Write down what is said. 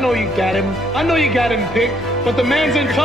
Know you got him. I know you got him picked, but the man's in trouble.